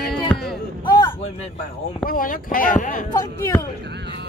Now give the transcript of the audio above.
What I meant by home. Fuck you.